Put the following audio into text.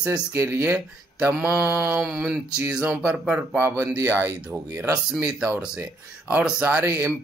के लिए तमाम उन चीज़ों पर पाबंदी आयद होगी रस्मी तौर से, और सारे।